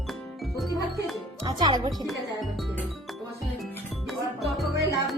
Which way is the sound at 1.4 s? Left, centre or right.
Centre.